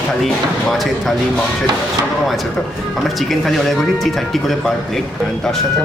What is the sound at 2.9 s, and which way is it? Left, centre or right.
Speech, centre.